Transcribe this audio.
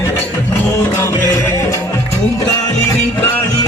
Mookambike. Om Kali Kali.